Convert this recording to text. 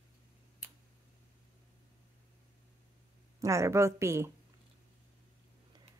No, they're both B.